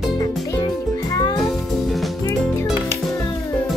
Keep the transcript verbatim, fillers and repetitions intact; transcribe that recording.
And there you have your tofu.